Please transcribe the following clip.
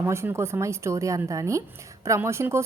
Promotion కోసమా ఈ story అంతా అని. ప్రమోషన్ కోసం.